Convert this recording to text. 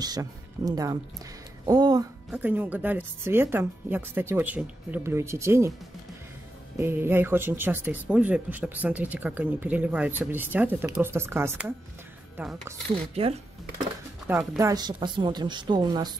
Да. О, как они угадали с цветом. Я, кстати, очень люблю эти тени. И я их очень часто использую, потому что посмотрите, как они переливаются, блестят. Это просто сказка. Так, супер. Так, дальше посмотрим, что у нас.